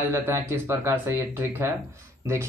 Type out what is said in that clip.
लेते हैं किस प्रकार से ये ट्रिक है। देखिए।